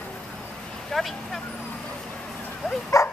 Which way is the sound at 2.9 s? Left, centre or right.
Left.